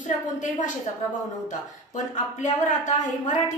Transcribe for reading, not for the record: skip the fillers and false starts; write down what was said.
दुसऱ्या कोणत्याही भाषेचा प्रभाव नव्हता, पण आपल्यावर आता आहे मराठी.